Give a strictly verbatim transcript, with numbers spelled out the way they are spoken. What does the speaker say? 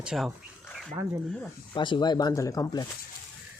છે આવ. બાંધેલી છે. પાછી વાય બાંધેલે કમ્પ્લેટ.